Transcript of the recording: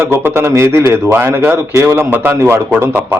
గొప్పతనం ఏదీ లేదు. ఆయన గారు కేవలం మతాన్ని వాడుకోవడం తప్ప.